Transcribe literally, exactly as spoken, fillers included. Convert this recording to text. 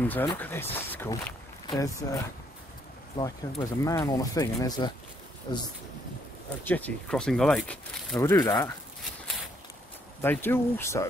And uh, look at this, this is cool. There's uh, like a, there's a man on a thing, and there's a, there's a jetty crossing the lake. And we'll do that. They do also